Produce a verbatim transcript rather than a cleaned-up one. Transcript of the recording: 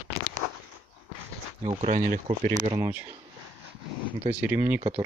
Его крайне легко перевернуть. Вот эти ремни, которые